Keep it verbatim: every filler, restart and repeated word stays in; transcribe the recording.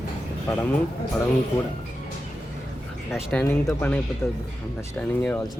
పడము, పడము కూడా. అండర్స్టాండింగ్తో పని అయిపోతుంది బ్రో. అండర్స్టాండింగే కావాల్సింది.